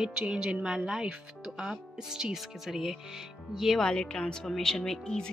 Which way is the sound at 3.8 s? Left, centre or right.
Centre.